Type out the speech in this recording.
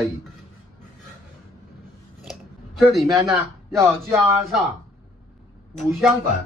以。这里面呢要加上五香粉。